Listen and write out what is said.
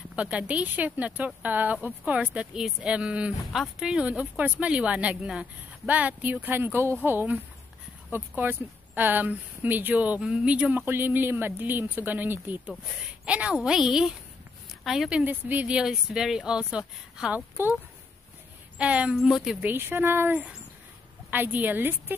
Pagka day shift na, of course, that is afternoon, of course, maliwanag na. But you can go home, of course, medyo makulimlim, madilim. So, ganun yun dito. Anyway, I hope in this video is very also helpful, motivational, idealistic.